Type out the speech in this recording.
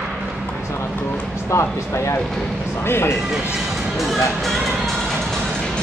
Niin sanottu staattista jäykkyyttä saa. Niin, just. Kyllä.